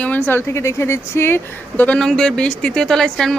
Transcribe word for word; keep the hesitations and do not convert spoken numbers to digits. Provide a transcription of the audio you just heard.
হল থেকে দেখিয়ে দিচ্ছি। দোকান নং দুয়ের বিশ, তৃতীয় তলা, ইস্টার্ন।